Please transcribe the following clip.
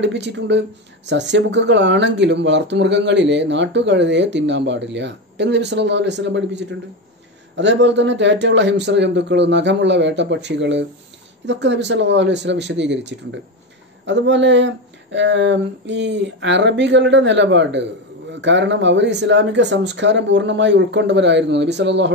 പഠിപ്പിച്ചിട്ടുണ്ട്. സസ്യബുക്കുകളാണെങ്കിലും വളർത്തുമൃഗങ്ങളിലെ നാട്ടുകഴുതയെ തിന്നാൻ പാടില്ല എന്ന് നബി സല്ലല്ലാഹു അലൈഹി വസല്ലം പഠിപ്പിച്ചിട്ടുണ്ട്. അതേപോലെ തന്നെ തേറ്റയുള്ള ഹിംസ്ര ജന്തുക്കൾ, നഖമുള്ള വേട്ടപ്പക്ഷികൾ, ഇതൊക്കെ നബി സല്ലല്ലാഹു അലൈഹി വസല്ലം വിശദീകരിച്ചിട്ടുണ്ട്. അതുപോലെ ഈ അറബികളുടെ നിലപാട്, കാരണം അവർ ഇസ്ലാമിക സംസ്കാരം പൂർണ്ണമായി ഉൾക്കൊണ്ടവരായിരുന്നു. നബി സല്ലല്ലാഹു